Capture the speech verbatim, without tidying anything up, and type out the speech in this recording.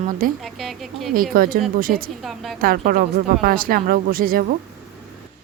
মধ্যে এই কজন বসেছে, তারপর অভ্রর পাপা আসলে আমরাও বসে যাব।